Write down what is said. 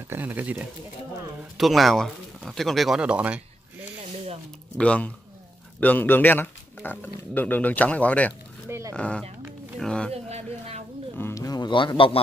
Cái này là cái gì đấy? Thuốc lào à? Thế còn cái gói đỏ đỏ này? Đây là đường. Đường. Đường đen á? À, đường trắng này gói vào đây à? Đây là đường trắng. Đường là đường nào cũng được. Ừ, nhưng mà gói phải bọc vào.